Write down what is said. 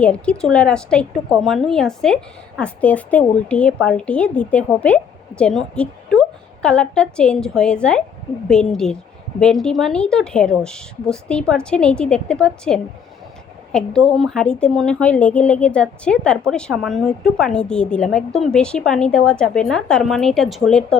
আর কি। চুলার আঁচটা একটু কমানোই আছে, আস্তে আস্তে উল্টিয়ে পাল্টিয়ে দিতে হবে যেন একটু কালারটা চেঞ্জ হয়ে যায় ভেন্ডির। ভেন্ডি মানেই তো ঢেঁড়স, বুঝতেই পারছেন। এই যে দেখতে পাচ্ছেন একদম হাঁড়িতে মনে হয় লেগে লেগে যাচ্ছে। তারপরে সামান্য একটু পানি দিয়ে দিলাম, একদম বেশি পানি দেওয়া যাবে না, তার মানে এটা ঝোলের।